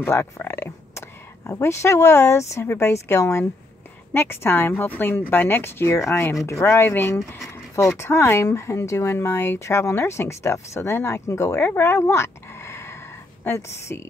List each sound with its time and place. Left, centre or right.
0.0 s a woman's voice: left